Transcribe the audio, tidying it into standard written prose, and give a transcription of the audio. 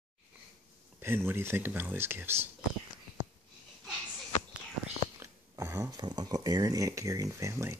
Penn, what do you think about all these gifts? Uh-huh, from Uncle Aaron, Aunt Carrie, and family.